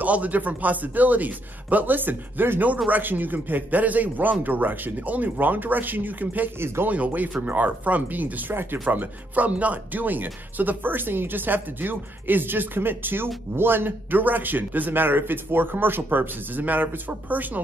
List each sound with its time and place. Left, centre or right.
0.0 s speech: right
6.6 s speech: right
6.9 s speech: right